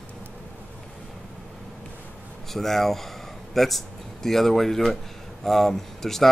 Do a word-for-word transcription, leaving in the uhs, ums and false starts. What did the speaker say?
So now that's the other way to do it. Um, there's not.